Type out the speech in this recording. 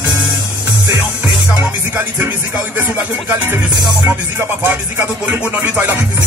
C'est un médicament, musicalité, musique arrivée soulager mon qualité, musique à maman, musique à papa, musique à tout le monde dans le détail là.